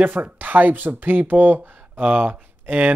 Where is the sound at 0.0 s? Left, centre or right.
Right.